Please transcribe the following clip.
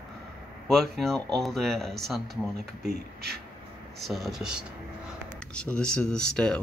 Working out all day at Santa Monica Beach. So this is the state of